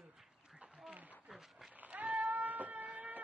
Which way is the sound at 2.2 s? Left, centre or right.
Right.